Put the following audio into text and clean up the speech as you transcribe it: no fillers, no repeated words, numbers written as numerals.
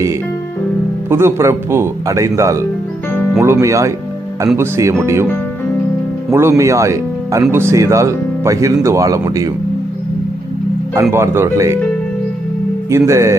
புது பிறப்பு அடைந்தால் முழுமையாய் அன்பு செய்ய முடியும். முழுமையாய் அன்பு செய்தால் பகிர்ந்து வாழ முடியும். அன்பார்ந்தவர்களே, இந்த